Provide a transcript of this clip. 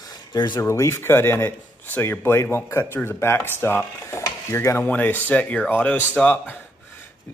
There's a relief cut in it so your blade won't cut through the backstop. You're gonna wanna set your auto stop.